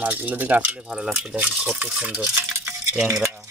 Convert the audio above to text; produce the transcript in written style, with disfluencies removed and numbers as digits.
মাছগুলো দেখে আসলে ভালো লাগছে, দেখেন কত সুন্দর ট্যাংরা।